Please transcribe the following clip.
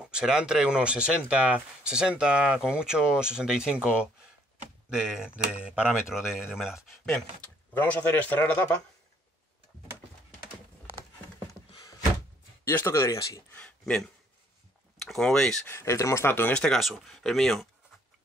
Será entre unos 60, 60, como mucho 65 de parámetro de humedad. Bien, lo que vamos a hacer es cerrar la tapa. Y esto quedaría así. Bien, como veis, el termostato, en este caso, el mío,